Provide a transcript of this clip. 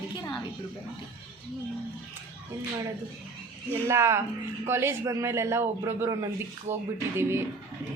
ಅದಕ್ಕೆ ನಾವಿಬ್ರು ಬಂದ್ವಿ. ಏನು ಮಾಡೋದು, ಎಲ್ಲ ಕಾಲೇಜ್ ಬಂದಮೇಲೆಲ್ಲ ಒಬ್ರೊಬ್ಬರು ಒಂದೊಂದು ದಿಕ್ಕು ಹೋಗ್ಬಿಟ್ಟಿದ್ದೀವಿ.